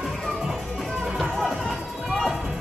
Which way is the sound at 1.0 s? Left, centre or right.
Centre.